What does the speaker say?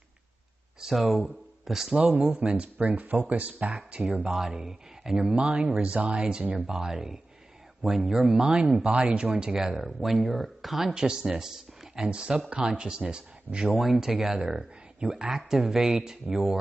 So the slow movements bring focus back to your body, and your mind resides in your body. When your mind and body join together, when your consciousness and subconsciousness join together, you activate your